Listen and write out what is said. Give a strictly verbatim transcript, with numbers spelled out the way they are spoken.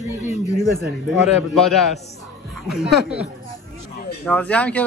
اینجوری بزنیم. آره، با دست. نازی هم که.